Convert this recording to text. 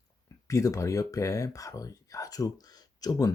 비드 바로 옆에 바로 아주 좁은.